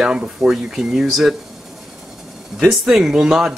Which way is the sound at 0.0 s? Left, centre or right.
Centre.